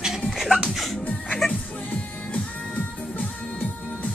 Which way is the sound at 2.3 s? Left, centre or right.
Left.